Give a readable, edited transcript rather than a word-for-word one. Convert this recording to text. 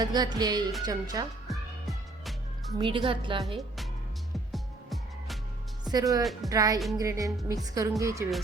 हळद घातली आहे 1 चमचा, मीठ घातलं आहे. सर्व dry ingredient mix करून घ्यायचे व्यवस्थित.